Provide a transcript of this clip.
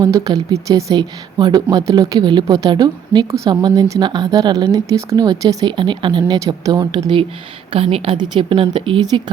ముందు కల్పించేసేయ్, వాడు మధ్యలోకి వెళ్ళిపోతాడు, నీకు సంబంధించిన ఆధారాలన్నీ తీసుకుని వచ్చేసేయ్ అని అనన్య చెప్తూ ఉంటుంది. కానీ అది చెప్పినంత ఈజీ.